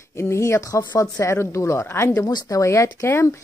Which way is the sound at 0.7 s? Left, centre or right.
Left.